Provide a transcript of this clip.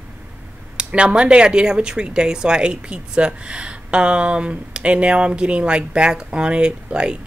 Now Monday I did have a treat day, so I ate pizza. And now I'm getting like back on it, like.